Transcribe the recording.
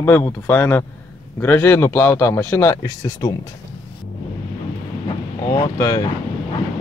Labai būtų faina gražiai nuplautą mašiną išsistumt. O taip.